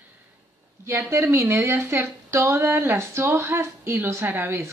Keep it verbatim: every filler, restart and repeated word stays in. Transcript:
Ya terminé de hacer todas las hojas y los arabescos.